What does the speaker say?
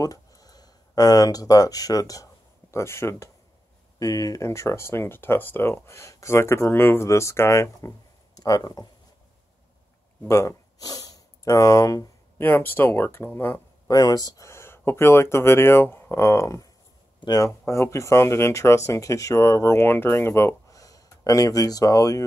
And that should be interesting to test out, because I could remove this guy. I don't know. But yeah, I'm still working on that. But anyways, hope you liked the video. Yeah, I hope you found it interesting in case you are ever wondering about any of these values.